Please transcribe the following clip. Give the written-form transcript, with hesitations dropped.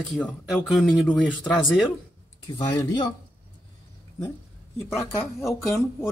Aqui, ó, é o caninho do eixo traseiro, que vai ali, ó, né? E pra cá é o cano